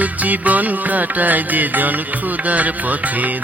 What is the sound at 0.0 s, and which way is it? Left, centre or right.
Music, right.